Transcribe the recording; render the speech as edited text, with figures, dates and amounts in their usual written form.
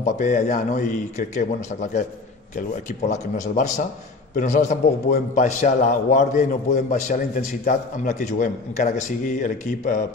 Paper allà, no? I crec que, bueno, està clar que l'equip polac no és el Barça, però nosaltres tampoc podem baixar la guàrdia i no podem baixar la intensitat amb la que juguem, encara que sigui l'equip.